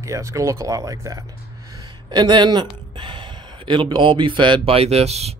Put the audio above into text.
Yeah, it's going to look a lot like that. And then it'll all be fed by this.